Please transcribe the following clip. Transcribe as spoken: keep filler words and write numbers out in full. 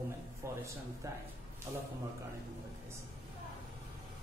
For a some time, অলপ সময়ৰ কাৰণে ভয় খাইছে।